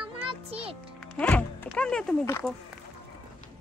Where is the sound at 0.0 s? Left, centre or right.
Centre.